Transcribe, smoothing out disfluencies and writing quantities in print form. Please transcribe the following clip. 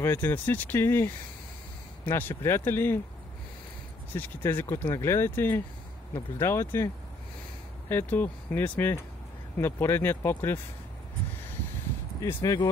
Здравейте на всички наши приятели, всички тези, които нагледате, наблюдавате. Ето, ние сме на поредният покрив и сме го.